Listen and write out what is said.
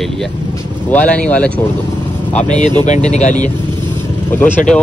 ले लिया, वो वाला नहीं, वाला छोड़ दो। आपने ये दो पैंटें निकाली है और दो शर्टें।